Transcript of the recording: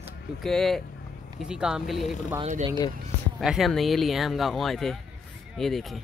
क्योंकि किसी काम के लिए कुर्बान हो जाएंगे। वैसे हमने ये लिए हैं, हम गाँव आए थे। ये देखें।